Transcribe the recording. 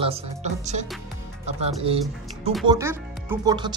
আছে। একটা হচ্ছে আপনার এই টু পোর্টের, টু পোর্ট হচ্ছে।